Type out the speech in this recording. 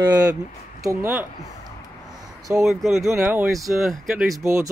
Done that. So all we've got to do now is get these boards